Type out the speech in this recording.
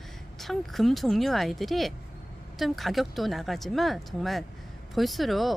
참 금 종류 아이들이 좀 가격도 나가지만 정말 볼수록.